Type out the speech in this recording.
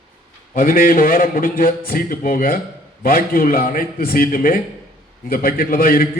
17 வாரம் முடிஞ்ச சீட்டு போக பாக்கி உள்ள அனைத்து சீட்டுமே இந்த பக்கெட்ல தான் இருக்கு.